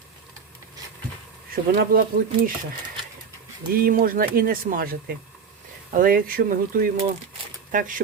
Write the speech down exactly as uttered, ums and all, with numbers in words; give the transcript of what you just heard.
Щоб вона була плотніша. Її можна і не смажити. Але якщо ми готуємо так, щоб